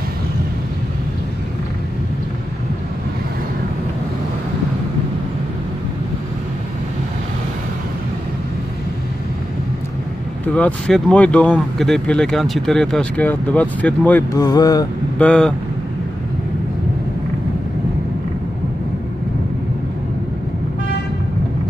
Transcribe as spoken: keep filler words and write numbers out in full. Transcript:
Двадцать седьмой дом, где Пеликан четырехэтажка, двадцать седьмой Б, Б.